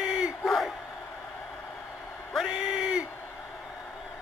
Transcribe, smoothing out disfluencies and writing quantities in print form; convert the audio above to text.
Ready!